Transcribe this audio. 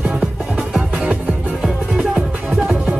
(no speech)